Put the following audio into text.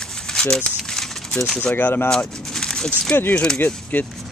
Just as I got them out. It's good usually to get